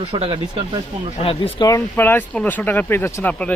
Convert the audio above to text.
1500 টাকা discount price 1500। হ্যাঁ, discount price 1500 টাকা পেয়ে যাচ্ছেন আপনারা।